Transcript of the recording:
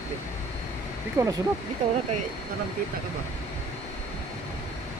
Ikaw na sulat. Dito na kay para makita ka ba?